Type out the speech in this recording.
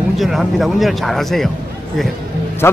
운전을 합니다. 운전을 잘하세요. 예.